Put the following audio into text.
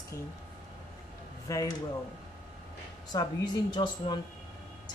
Skin very well. So I'll be using just one.